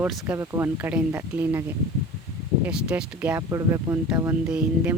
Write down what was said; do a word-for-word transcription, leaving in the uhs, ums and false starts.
ಜೋಡಿಸ್ಕೋಬೇಕು ಒಂದು ಕಡೆಯಿಂದ ಕ್ಲೀನಾಗಿ. ಎಷ್ಟೆಷ್ಟು ಗ್ಯಾಪ್ ಬಿಡಬೇಕು ಅಂತ ಒಂದು ಹಿಂದೆ.